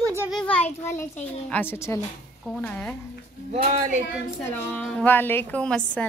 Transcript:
मुझे भी वाइट वाले चाहिए। अच्छा चलो, कौन आया है? वालेकुम सलाम। वालेकुम अस्सलाम।